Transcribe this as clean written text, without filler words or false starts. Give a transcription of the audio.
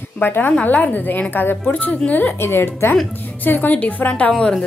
But ஆனால் நல்லா இருந்தது. எனக்கு அதை பிடிச்சிருந்தது, இதை எடுத்தேன். ஸோ இது கொஞ்சம் டிஃப்ரெண்ட்டாகவும் இருந்தது.